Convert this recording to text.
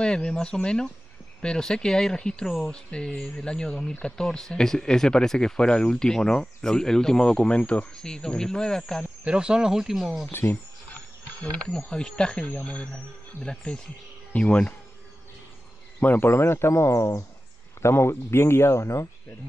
Más o menos, pero sé que hay registros del año 2014. Ese parece que fuera el último, ¿no? Sí, el último documento. Sí, 2009 acá. Pero son los últimos, sí, los últimos avistajes, digamos, de la especie. Y bueno, por lo menos estamos bien guiados, ¿no?